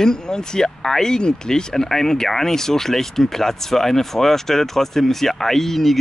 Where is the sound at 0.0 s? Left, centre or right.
Centre.